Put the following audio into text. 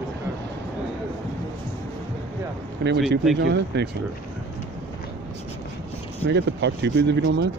Can I have one too, please, Jonathan? Thanks, man. Can I get the puck too, please, if you don't mind?